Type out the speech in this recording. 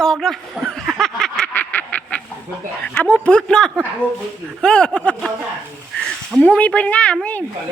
ออกเนาะ อาหมูปึกเนาะ เออ อาหมูมีปัญญามี